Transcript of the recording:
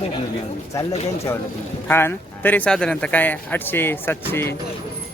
चाललं त्यांच्यावर. हा ना, तरी साधारणतः काय 800, 700?